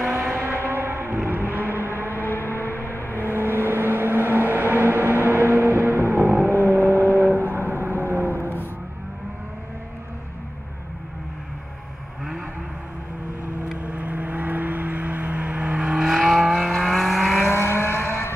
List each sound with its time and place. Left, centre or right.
0.7 s music: right
2.2 s a sound: left
3.3 s vehicle: right
8.4 s music: left
13.7 s vehicle: right; by 17.5 s centre
17.5 s vehicle: left